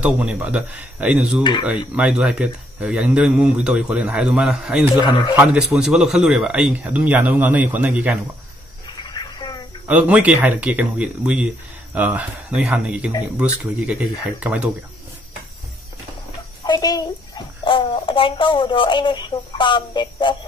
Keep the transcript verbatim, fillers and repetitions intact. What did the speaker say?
ꯇꯧꯕꯅꯦꯕ ꯑꯗ ꯑꯩꯅꯁꯨ ꯃꯥꯏꯗꯣ ꯍꯥꯏꯐꯦꯠ ꯌꯥꯅꯤꯡꯗꯕ ꯃꯑꯣꯡꯕꯨꯗꯤ ꯇꯧꯋꯦ ꯈꯣꯠꯂꯦꯅ ꯍꯥꯏ ꯑꯗꯣ ꯃꯥꯅ ꯑꯩꯅꯁꯨ ꯍꯥꯟꯅ ꯍꯥꯟꯅ ꯔꯦꯁꯄꯣꯟꯁꯤꯕꯜ ꯂꯧꯁꯜꯂꯨꯔꯦꯕ ꯑꯩ ꯑꯗꯨꯝ ꯌꯥꯅꯕ ꯉꯥꯡꯅꯒꯦ ꯈꯣꯠꯅꯒꯦ ꯀꯥꯏꯅꯀꯣ꯫ ꯑꯗꯣ ꯃꯣꯏ ꯀꯩ ꯍꯥꯏꯔꯛꯀꯦ ꯀꯩꯅꯣꯒꯤ ꯃꯣꯏꯒꯤ ꯅꯣꯏ ꯍꯥꯟꯅꯒꯤ ꯀꯩꯅꯣꯒꯤ ꯕ꯭ꯔꯨꯁꯀꯤ ꯍꯣꯏꯒꯤ ꯀꯩ ꯀꯩ ꯀꯃꯥꯏꯅ ꯇꯧꯒꯦ? ꯍꯥꯏꯗꯤ ꯑꯗꯨꯃꯥꯏꯅ ꯇꯧꯕꯗꯣ ꯑꯩꯅꯁꯨ ꯄꯥꯝꯗꯦ ꯄ꯭ꯂꯁ꯫